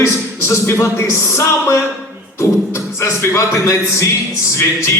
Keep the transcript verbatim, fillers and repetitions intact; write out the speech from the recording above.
Заспівати саме тут. Заспівати на цій святій.